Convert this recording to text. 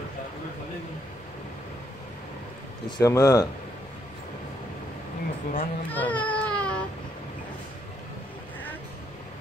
ईशम।